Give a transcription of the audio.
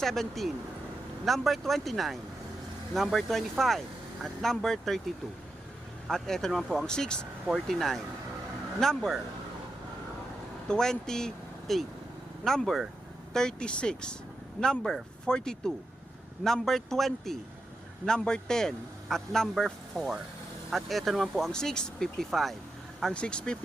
17, number 29, number 25, at number 32. At ito naman po ang 649. Number 28, number 36, number 42, number 20, number 10, at number 4. At ito naman po ang 655. Ang 655.